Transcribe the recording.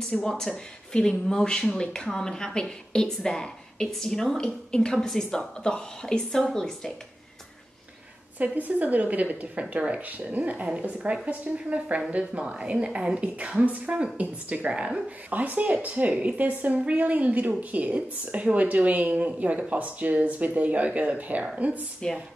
Who want to feel emotionally calm and happy, it's there. It's, you know, it encompasses the it's so holistic. So this is a little bit of a different direction, and it was a great question from a friend of mine, and it comes from Instagram. I see it too. There's some really little kids who are doing yoga postures with their yoga parents. Yeah.